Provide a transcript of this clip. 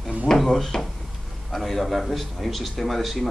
En Burgos han oído hablar de esto. Hay un sistema de